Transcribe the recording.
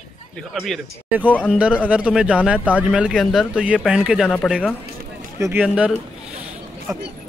देखो अभी ये देखो, देखो अंदर अगर तुम्हें जाना है ताजमहल के अंदर तो ये पहन के जाना पड़ेगा, क्योंकि अंदर।